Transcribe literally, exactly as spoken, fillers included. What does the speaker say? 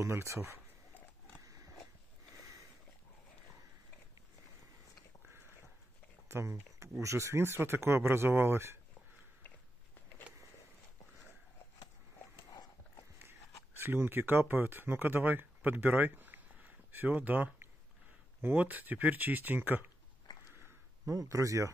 Макдональдсов. Там уже свинство такое образовалось. Слюнки капают. Ну-ка давай, подбирай. Все, да. Вот, теперь чистенько. Ну, друзья.